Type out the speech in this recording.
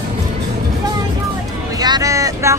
We got it, the